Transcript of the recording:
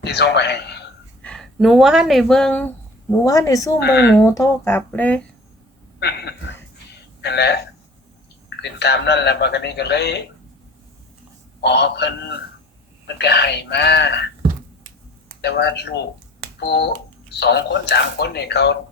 ที่ส่งไปให้ หนูว่าทันได้เบิ่งหนูว่าทันได้ซูมเบิ่งหนูโทรกลับเลย นั่นแหละขึ้นตามนั่นแหละบัดนี้ก็เลยอ๋อเพิ่นมันก็ให้มา แต่ว่าลูกผู้สองคนสามคนเนี่ยเขา